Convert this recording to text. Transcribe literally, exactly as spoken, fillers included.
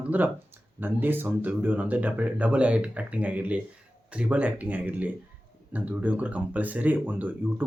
ಅಂತಂದ್ರೆ ನನ್ನದೇ ಸ್ವಂತ ವಿಡಿಯೋ, ನನ್ನದೇ double double acting ಆಗಿರಲಿ, ತ್ರಿಬಲ್ ಆ್ಯಕ್ಟಿಂಗ್ ಆಗಿರಲಿ, ನಂದು ವಿಡಿಯೋ ಕಂಪಲ್ಸರಿ ಒಂದು ಯೂಟ್ಯೂಬ್.